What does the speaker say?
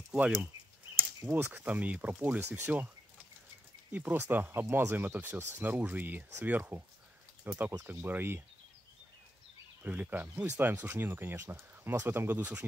Плавим воск, там и прополис, и все. И просто обмазываем это все снаружи и сверху. И вот так вот как бы рои привлекаем. Ну и ставим сушнину, конечно. У нас в этом году сушнина.